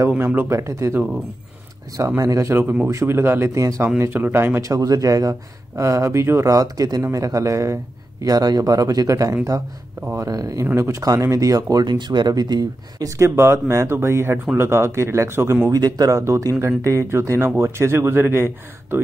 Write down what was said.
वो में हम लोग बैठे थे तो मैंने कहा चलो कोई मूवी शूवी लगा लेते हैं सामने, चलो टाइम अच्छा गुजर जाएगा। अभी जो रात के थे ना, मेरा ख्याल है 11 या 12 बजे का टाइम था, और इन्होंने कुछ खाने में दिया, कोल्ड ड्रिंक्स वगैरह भी दी। इसके बाद मैं तो भाई हेडफोन लगा के रिलैक्स होकर मूवी देखता रहा। 2-3 घंटे जो थे ना वो अच्छे से गुजर गए। तो।